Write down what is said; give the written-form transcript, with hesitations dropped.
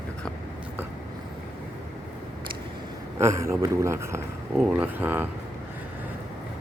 นะครับ เรามาดูราคา โอ้ ราคา